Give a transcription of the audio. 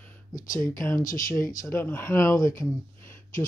with two counter sheets. I don't know how they can just